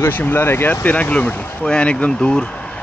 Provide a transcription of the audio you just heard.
शिमला रह गया 13 किलोमीटर, वो एन एकदम दूर।